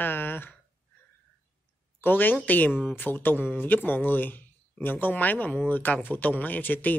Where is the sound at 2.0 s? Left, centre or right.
Left.